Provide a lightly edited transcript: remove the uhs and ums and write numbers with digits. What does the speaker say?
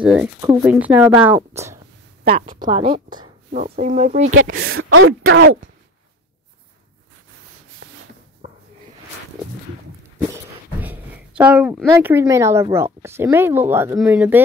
A cool thing to know about that planet. Not saying Mercury get. Oh no! So Mercury's made out of rocks. It may look like the moon a bit.